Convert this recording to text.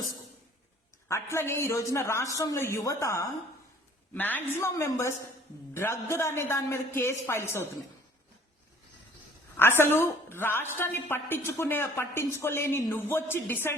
చూసుకో. అట్లాగే ఈ రోజున రాష్ట్రంలో యువత maximum members drug అనే దాని మీద కేసు ఫైల్స్ అవుతున్నాయి. అసలు రాష్ట్రాన్ని పట్టించుకోలేని నువ్వొచ్చి డిసైడ్.